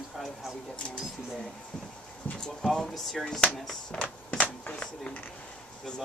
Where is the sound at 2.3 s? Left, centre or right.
Left.